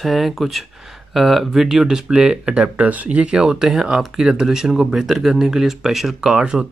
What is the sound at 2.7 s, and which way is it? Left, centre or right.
Speech, right.